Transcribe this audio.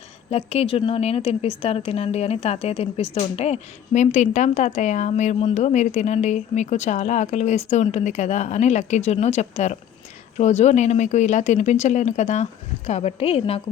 Lucky జున్ను నేను తినిపిస్తాను తినండి అని తాతయ్య తినిపిస్తూ ఉంటే, మేము తింటాం తాతయ్య, మీరు ముందు మీరు తినండి, మీకు చాలా ఆకలి వేస్తూ ఉంటుంది కదా అని లక్కీ జున్ను చెప్తారు. రోజు నేను మీకు ఇలా తినిపించలేను కదా, కాబట్టి నాకు.